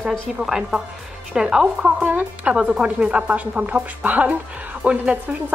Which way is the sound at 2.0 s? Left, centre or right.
Right.